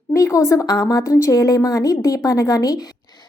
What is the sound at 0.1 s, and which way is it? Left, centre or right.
A woman's voice, left.